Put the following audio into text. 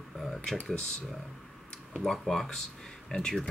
Check this lockbox, enter your